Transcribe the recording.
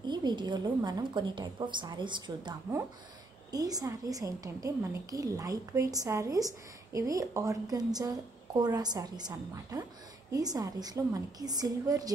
ఈ వీడియోలో మనం కొన్ని టైప్ ఆఫ్ శారీస్ చూద్దాము. ఈ శారీస్ ఏంటంటే మనకి లైట్ వెయిట్ శారీస్, ఇవి ఆర్గంజా కోరా శారీస్ అన్నమాట. ఈ శారీస్లో మనకి సిల్వర్.